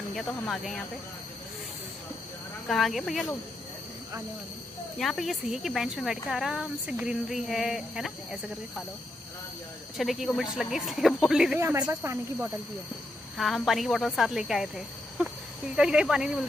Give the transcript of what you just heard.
गया तो हम आ गए यहाँ पे। कहाँ गए भैया लोग? आने वाले। यहाँ पे ये सही है कि बेंच में बैठ के आराम से ग्रीनरी है ना, ऐसा करके खा लो। अच्छा निकी को मिर्च लग गई इसलिए बोल रही थी। हमारे पास पानी की बोतल भी है। हाँ, हम पानी की बोतल साथ लेके आए थे क्योंकि कहीं कहीं पानी नहीं मिलता।